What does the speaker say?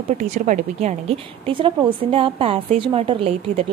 ഇപ്പോൾ teacher പഠിപ്പിക്കുകയാണെങ്കിൽ teacher ആ പ്രോസിന്റെ ആ പാസേജുമായിട്ട് റിലേറ്റ് ചെയ്തിട്ടുള്ള